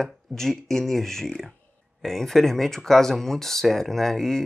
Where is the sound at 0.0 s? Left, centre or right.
Centre.